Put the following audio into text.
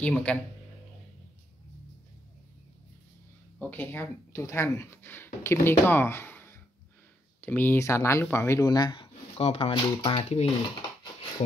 กี้เหมือนกัน โอเคครับทุกท่าน คลิปนี้ก็ จะมีสาระหรือเปล่าไม่รู้นะ ก็พามาดูปลาที่